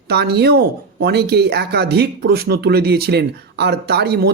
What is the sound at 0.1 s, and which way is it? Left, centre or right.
Speech, right.